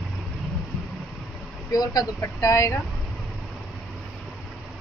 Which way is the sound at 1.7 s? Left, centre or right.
Left.